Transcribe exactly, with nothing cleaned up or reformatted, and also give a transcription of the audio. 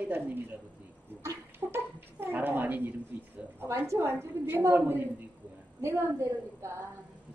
사이다님이라고도 있고 사람 아닌 이름도 있어요. 아, 많죠, 많죠. 내 마음대로, 청설모님도 있고. 내 마음대로니까.